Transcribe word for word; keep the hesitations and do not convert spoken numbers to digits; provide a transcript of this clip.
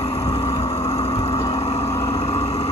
(no speech)